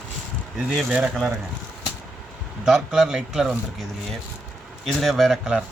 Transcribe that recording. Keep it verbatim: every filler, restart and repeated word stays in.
இதுலேயே வேறு கலருங்க. Dark colour, light colour வந்திருக்கு இதுலேயே. இதுலேயே வேறு கலர்.